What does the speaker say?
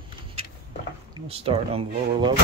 We'll start on the lower level.